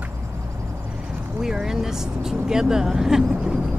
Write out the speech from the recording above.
We are in this together.